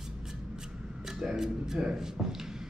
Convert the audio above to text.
Daddy with the pick.